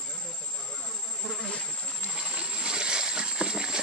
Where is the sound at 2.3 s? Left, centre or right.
Right.